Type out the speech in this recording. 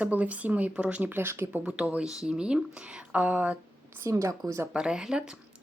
Це були всі мої порожні пляшки побутової хімії. Всім дякую за перегляд.